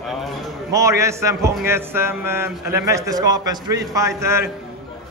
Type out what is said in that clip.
Mario SM, Pong SM, eller mästerskapen, Street Fighter.